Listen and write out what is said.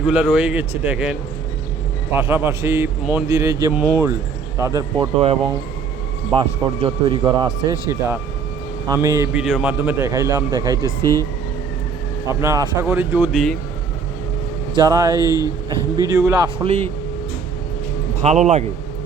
এগুলো রয়ে গেছে দেখেন। পাশাপাশি মন্দিরের যে মূল তাদের ফটো এবং ভাস্কর্য তৈরি করা আছে, সেটা আমি এই ভিডিওর মাধ্যমে দেখাইলাম, দেখাইতেছি। আপনার আশা করি যদি যারা এই ভিডিওগুলো আসলেই ভালো লাগে।